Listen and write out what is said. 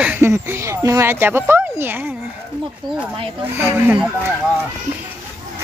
Nhưng mà chả có bố nhỉ. Một tú mày con.